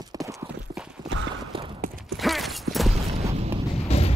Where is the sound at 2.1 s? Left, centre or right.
Centre.